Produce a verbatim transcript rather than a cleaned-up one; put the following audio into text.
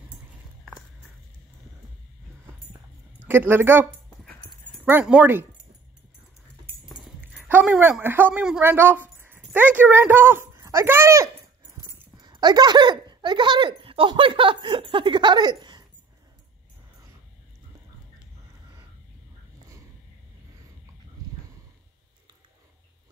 Get, let it go. Rand, Morty. Help me, Rand, help me, Randolph. Thank you, Randolph. I got it. I got it. I got it. Oh my God. I got it.